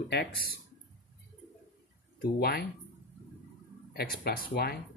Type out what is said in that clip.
X, 2y, x plus y.